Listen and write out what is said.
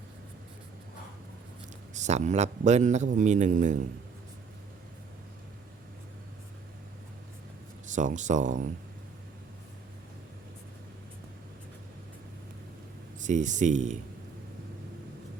สำหรับเบิ้ลนะครับผมมี 11 22 44